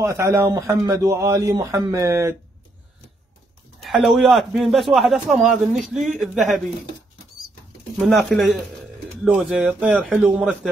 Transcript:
على محمد وآل محمد. حلويات بين بس واحد أصلا هذا النشلي الذهبي من ناكله لوزه، طير حلو ومرتب.